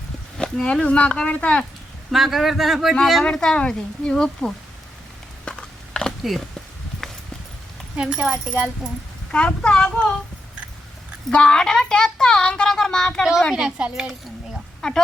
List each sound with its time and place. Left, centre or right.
0.3 s speech: centre
2.0 s speech: centre
3.2 s speech: centre
5.5 s a sound: centre
7.9 s speech: centre
9.3 s speech: centre
11.3 s speech: centre
13.5 s speech: centre
14.8 s speech: centre